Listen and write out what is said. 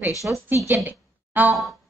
Ratio secant A. Now,